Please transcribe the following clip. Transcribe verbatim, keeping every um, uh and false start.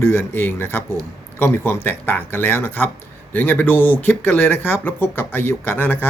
เดือนเองนะครับผมก็มีความแตกต่างกันแล้วนะครับ เดี๋ยวยังไงไปดูคลิปกันเลยนะครับ แล้วพบกับอายุโอกาสหน้านะครับ